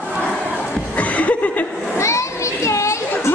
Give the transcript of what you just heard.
見て。